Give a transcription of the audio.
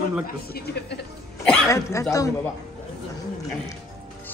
লাগতেছে। এত। বাবা।